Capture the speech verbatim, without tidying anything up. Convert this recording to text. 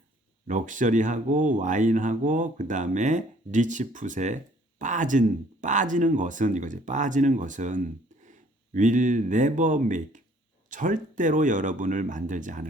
럭셔리하고 와인하고 그 다음에 rich food에 빠진 빠지는 것은 이거지. 빠지는 것은 will never make, 절대로 여러분을 만들지 않을.